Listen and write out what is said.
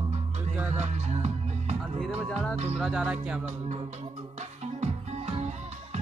अंधेरे में जा रहा है, धुंधला जा रहा है कैमरा बिल्कुल।